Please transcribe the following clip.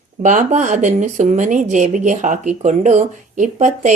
ಬಾಬಾ ಅದನ್ನು ಸುಮ್ಮನೆ ಜೇಬಿಗೆ ಹಾಕಿಕೊಂಡು 25.